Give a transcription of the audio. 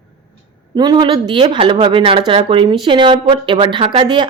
নুন হলুদ দিয়ে ভালোভাবে নাড়াচাড়া করে মিশিয়ে নেওয়ার পর এবার ঢাকা দিয়ে